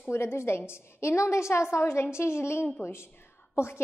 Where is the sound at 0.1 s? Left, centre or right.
Left.